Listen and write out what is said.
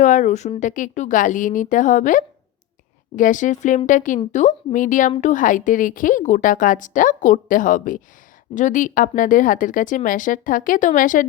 আর রসুনটাকে একটু গালিয়ে নিতে হবে। গ্যাসের ফ্লেমটা কিন্তু মিডিয়াম টু হাইতে রেখেই গোটা কাজটা করতে হবে। যদি আপনাদের হাতের কাছে ম্যাশার থাকে তো ম্যাশার।